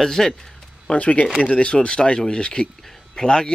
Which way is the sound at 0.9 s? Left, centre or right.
Left.